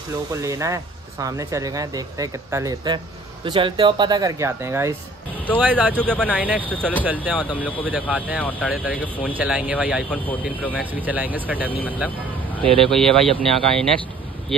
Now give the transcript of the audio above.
लोगों को लेना है तो सामने चले गए, देखते हैं कितना लेते हैं, तो चलते हैं और पता करके आते हैं गाइस। तो गाइस आ चुके अपन iNext, तो चलो चलते हैं और तुम लोग को भी दिखाते हैं और तरह तरह के फ़ोन चलाएंगे भाई। iPhone 14 Pro Max भी चलाएंगे, इसका डमी मतलब। तो ये देखो ये भाई अपने यहाँ का iNext, ये।